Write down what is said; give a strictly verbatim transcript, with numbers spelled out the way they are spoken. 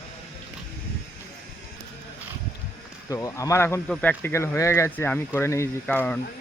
তো আমার এখন তো প্র্যাকটিক্যাল হয়ে গেছে, আমি করে নিয়েছি, কারণ।